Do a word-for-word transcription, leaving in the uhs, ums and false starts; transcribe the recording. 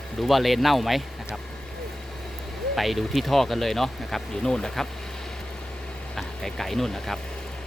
ดูว่าเลนเน่าไหมนะครับ ไปดูที่ท่อกันเลยเนาะนะครับ อยู่นู่นนะครับ อ่ะไกลๆนู่นนะครับ